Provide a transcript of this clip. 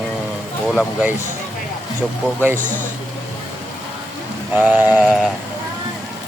Ulam, guys. Sugpo, guys.